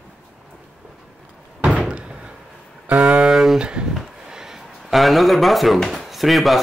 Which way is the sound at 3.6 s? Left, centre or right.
Centre.